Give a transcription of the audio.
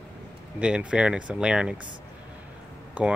Then pharynx and larynx going.